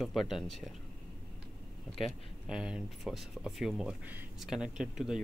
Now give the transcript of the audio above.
Of buttons here, okay, and for a few more. It's connected to the